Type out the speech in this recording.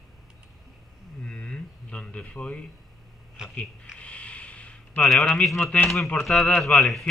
¿Dónde fue? Aquí. Vale, ahora mismo tengo importadas, vale,